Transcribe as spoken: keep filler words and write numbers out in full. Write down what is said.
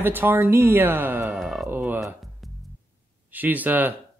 Avatar Neo. She's, uh,